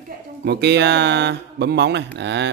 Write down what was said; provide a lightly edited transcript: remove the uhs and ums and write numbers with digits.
Một cái bấm móng này. Đấy.